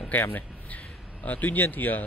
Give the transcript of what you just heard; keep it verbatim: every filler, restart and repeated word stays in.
Kèm này. À, tuy nhiên thì.